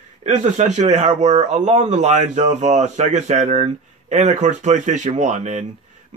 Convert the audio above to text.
It is essentially hardware along the lines of Sega Saturn and of course PlayStation 1, and